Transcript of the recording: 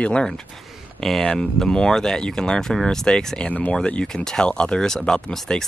You learned. And the more that you can learn from your mistakes and the more that you can tell others about the mistakes